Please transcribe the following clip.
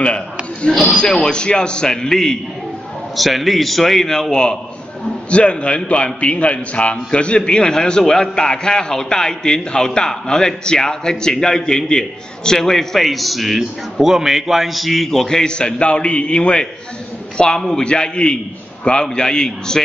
了，所以我需要省力，省力，所以呢，我刃很短，柄很长。可是柄很长就是我要打开好大一点，好大，然后再夹，再剪掉一点点，所以会费时。不过没关系，我可以省到力，因为花木比较硬，花木比较硬，所以。